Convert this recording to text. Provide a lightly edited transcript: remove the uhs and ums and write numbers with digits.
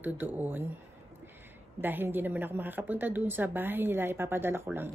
Doon. Dahil hindi naman ako makakapunta doon sa bahay nila, ipapadala ko lang.